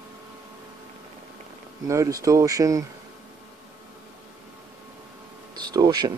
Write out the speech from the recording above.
No distortion. Distortion.